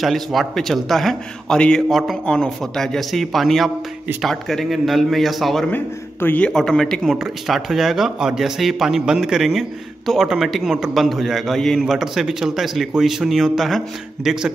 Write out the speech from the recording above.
40 वाट पे चलता है और ये auto on off होता है। जैसे ही पानी आप स्टार्ट करेंगे नल में या शावर में तो ये automatic motor start हो जाएगा और जैसे ही पानी बंद करेंगे तो ऑटोमेटिक मोटर बंद हो जाएगा। ये इन्वर्टर से भी चलता है, इसलिए कोई इशू नहीं होता है। देख सकते।